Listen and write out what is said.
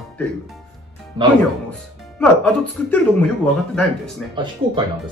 っていうふうには思うんです。まあ、あと作ってるとこもよく分かってないみたいですね。あ、非公開なんです。